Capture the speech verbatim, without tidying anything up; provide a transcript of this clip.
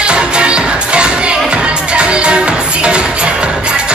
Loca, loca, te encanta la música, te toca.